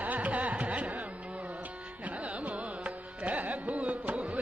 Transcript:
Namo Namo Raghukula.